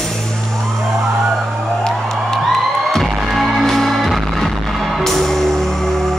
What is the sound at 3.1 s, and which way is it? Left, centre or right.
Music, centre.